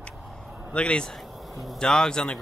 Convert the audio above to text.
Look at these dogs on the